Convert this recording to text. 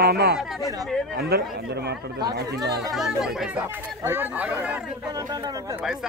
అందరూ మాట్లాడితే.